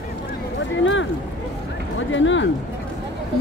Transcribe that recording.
어제는.